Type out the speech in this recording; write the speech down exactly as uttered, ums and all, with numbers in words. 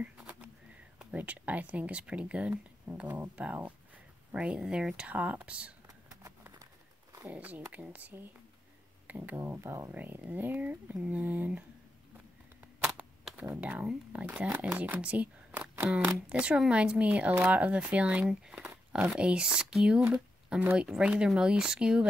Which I think is pretty good. I can go about right there tops, as you can see. Can go about right there and then go down like that, as you can see. Um, this reminds me a lot of the feeling of a Skewb, a Mo regular Moyu Skewb.